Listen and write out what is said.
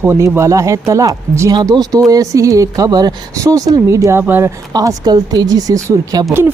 होने वाला है तलाक। जी हां दोस्तों, ऐसी ही एक खबर सोशल मीडिया पर आजकल तेजी से सुर्खियां। लेकिन।